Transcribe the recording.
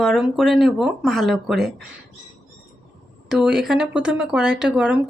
গরম করে নেব ভালো করে। তো এখানে প্রথমে কড়াইটা গরম।